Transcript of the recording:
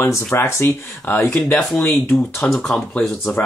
Zfraxi. You can definitely do tons of combo plays with